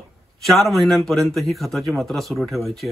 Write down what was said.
4 महिन्यांपर्यंत ही खताची मात्रा सुरू ठेवायची आहे.